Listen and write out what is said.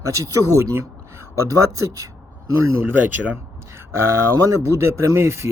Значить, сьогодні о 20:00 вечора у мене буде прямий ефір.